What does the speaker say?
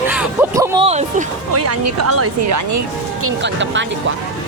퍼포먼스 โอ้ยอันนี้ก็อร่อยสิเดี๋ยวอันนี้กินก่อนกลับบ้านดีกว่า